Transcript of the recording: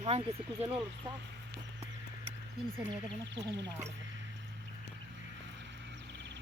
Hangisi güzel olursa yeni seneye de bunun tohumunu alırım.